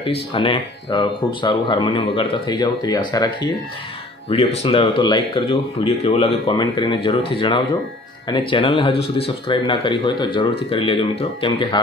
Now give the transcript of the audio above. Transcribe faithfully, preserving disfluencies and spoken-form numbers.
Practice અને ખૂબ સારું હાર્મોનિયમ વગાડતા થઈ જાઓ તેવી આશા રાખીએ. વિડીયો પસંદ આવ્યો તો લાઇક કરજો, વિડીયો કેવો લાગ્યો કોમેન્ટ કરીને જરૂરથી જણાવજો અને ચેનલને હજુ સુધી સબસ્ક્રાઈબ ના કરી હોય તો જરૂરથી કરી લેજો મિત્રો, કેમ કે.